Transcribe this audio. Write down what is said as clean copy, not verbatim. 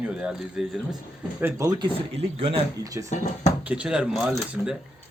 Değerli izleyicilerimiz. Evet, Balıkesir ili Gönen ilçesi Keçeler Mahallesi'nde.